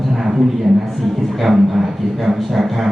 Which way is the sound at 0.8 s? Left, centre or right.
Centre.